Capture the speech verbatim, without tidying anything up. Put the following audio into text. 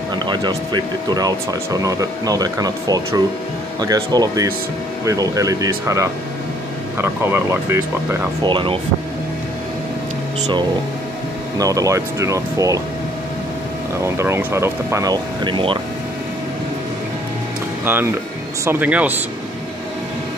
And I just flipped it to the outside, so now that now they cannot fall through. I guess all of these little L E Ds had a had a cover like this, but they have fallen off. So now the lights do not fall uh, on the wrong side of the panel anymore. And something else.